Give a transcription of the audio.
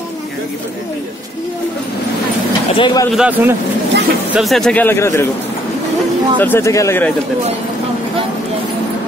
अच्छा एक बात बता, सुन, सबसे अच्छा क्या लग रहा है तेरे को? सबसे अच्छा क्या लग रहा है इधर तेरे को?